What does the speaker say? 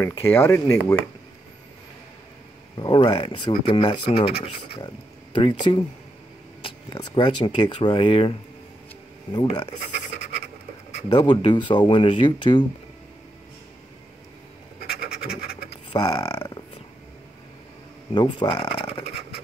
And Chaotic Nitwit. Alright, so we can match some numbers. Got 3-2. Got scratching kicks right here. No dice. Double deuce, all winners YouTube. 5. No 5.